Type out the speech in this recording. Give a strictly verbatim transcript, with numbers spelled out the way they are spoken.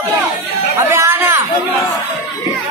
अबे आना।